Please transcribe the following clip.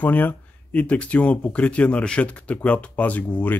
И текстилно покритие на решетката, която пази говорителя.